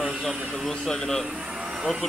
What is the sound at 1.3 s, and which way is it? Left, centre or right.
Vehicle, centre.